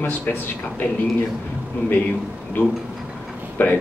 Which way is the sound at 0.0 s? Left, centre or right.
Left.